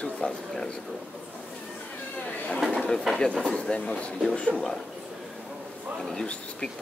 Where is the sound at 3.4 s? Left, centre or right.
Centre.